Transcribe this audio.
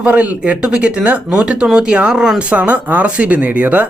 ഓവറിൽ 8 വിക്കറ്റിന് 196 റൺസാണ് RCB നേടിയത്.